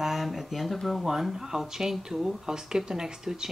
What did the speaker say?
I am at the end of row 1. I'll chain 2, I'll skip the next 2